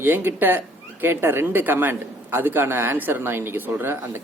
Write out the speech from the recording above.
என்கிட்ட கேட்ட ரெண்டு கமெண்ட், அதுக்கான ஆன்சர் நான் இன்னைக்கு சொல்றேன். அந்த